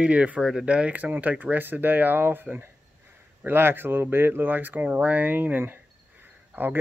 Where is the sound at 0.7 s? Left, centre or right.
Centre.